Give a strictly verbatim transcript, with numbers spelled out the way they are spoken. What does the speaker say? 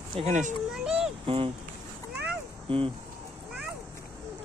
এখানে। হুম হুম।